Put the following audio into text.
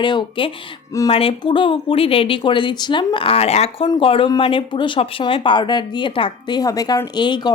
ওকে মানে পুরোপুরি রেডি করে দিচ্ছিলাম। আর এখন গরম মানে পুরো সবসময় পাউডার দিয়ে থাকতেই হবে, কারণ এই।